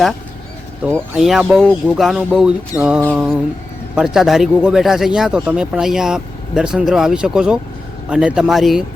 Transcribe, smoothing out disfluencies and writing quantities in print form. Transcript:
તો અહીંયા બહુ ગોગાનો બહુ પરચાધારી ગોગો બેઠા છે અહીંયા. તો તમે પણ અહીંયા દર્શન કરવા આવી શકો છો અને તમારી.